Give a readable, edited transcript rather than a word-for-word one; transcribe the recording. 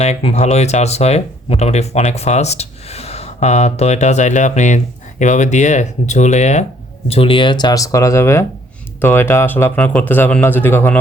অনেক ভালোই চার্জ হয়, মোটামুটি অনেক ফাস্ট। তো এটা চাইলে আপনি এভাবে দিয়ে ঝুলিয়ে ঝুলিয়ে চার্জ করা যাবে। তো এটা আসলে আপনারা করতে যাবেন না যদি কখনো।